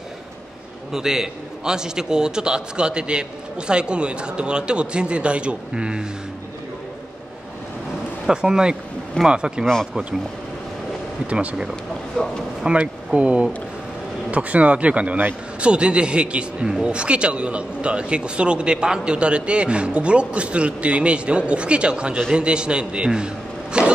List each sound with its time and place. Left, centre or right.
0.9 s speech: centre
8.3 s speech: centre
11.2 s speech: right
12.6 s a man's voice: centre